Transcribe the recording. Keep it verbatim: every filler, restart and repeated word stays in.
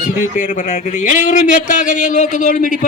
ಸುಡಿ ಪೇರು ಬರಾಗದೆ ಎಳೆಯವರು ಮೆತ್ತಾಗದೆ ಲೋಕದೋಳು ಮಿಡಿ.